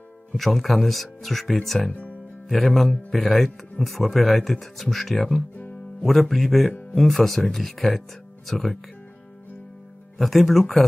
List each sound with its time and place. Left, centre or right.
0.3 s speech: centre
1.9 s speech: left
2.4 s speech: centre
10.1 s speech: centre